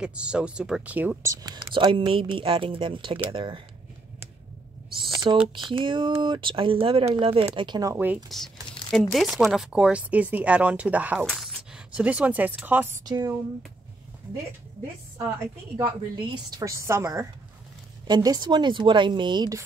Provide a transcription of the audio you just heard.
It's so super cute. So I may be adding them together. So cute. I love it. I love it. I cannot wait. And this one, of course, is the add-on to the house. So this one says costume. This I think it got released for summer. And this one is what I made.